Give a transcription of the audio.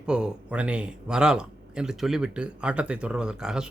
இப்போ உடனே வராலாம் என்று சொல்லிவிட்டு ஆட்டத்தை தொடர்வதற்காக.